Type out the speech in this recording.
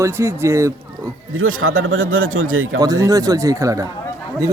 বলছি যে দীর্ঘ 7-8 বছর ধরে চলছে এই কতদিন ধরে চলছে এই খেলাটা? দীর্ঘ।